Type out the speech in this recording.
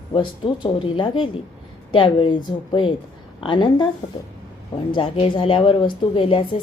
वस्तू चोरीला गेली. त्यावेळी झोपेत आनंदात होतो, पण जागे झाल्यावर वस्तू गेल्याचे.